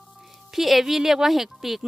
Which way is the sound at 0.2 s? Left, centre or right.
Centre.